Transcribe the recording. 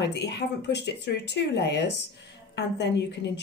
That you haven't pushed it through two layers, and then you can enjoy.